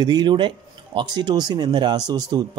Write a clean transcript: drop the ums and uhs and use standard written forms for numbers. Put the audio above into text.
ഇതിലൂടെ ഓക്സിറ്റോസിൻ എന്ന രാസവസ്തു.